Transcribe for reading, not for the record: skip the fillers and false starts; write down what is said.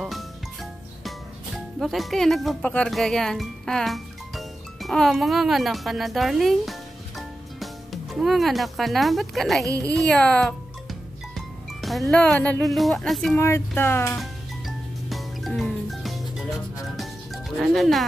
Bakit kaya nagpapakarga yan? Ha? Oh, manganganak ka na, darling. Manganganak ka na? Ba't ka naiiyak? Hala, naluluwa na si Marta. Ano na?